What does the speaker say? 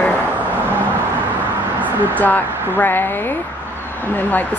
Sort of dark grey, and then like the